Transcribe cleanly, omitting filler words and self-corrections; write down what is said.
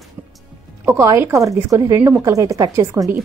ఒక oil cover తీసుకొని రెండు ముక్కలుగా అయితే కట్ చేసుకోండి.